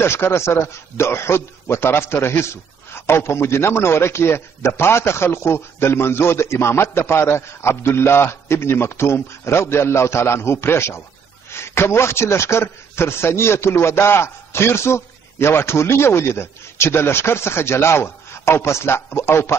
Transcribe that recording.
لښکره سره د احد و طرف ته رهي سو او په مدینه منوره کې یې د پاته خلقو د لمنځو د امامت دپاره عبدالله ابن مکتوم رضی الله تعالی عنه پرېښاوه. کوم وخت چې لښکر تر ثنیة الوداع تیر سو، یوه ټولۍ یې ولیده چې د لښکر څخه جلا وه او په.